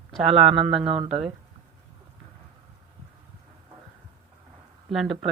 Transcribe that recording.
చాలా ఆనందంగా ఉంటుంది. ఇలాంటి.